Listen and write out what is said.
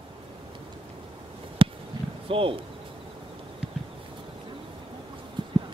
そう。